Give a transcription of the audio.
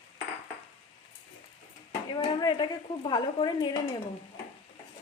এবার আমরা এটাকে খুব ভালো করে নেড়ে নেব।